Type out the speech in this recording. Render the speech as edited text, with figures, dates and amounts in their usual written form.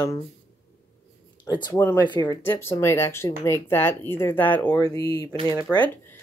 It's one of my favorite dips. I might actually make that, either that or the banana bread.